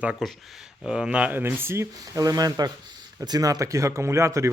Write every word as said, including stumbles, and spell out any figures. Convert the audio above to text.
Також е, на N M C елементах. Ціна таких акумуляторів.